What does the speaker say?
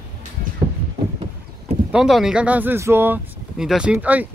东东，你刚刚是说你的心哎？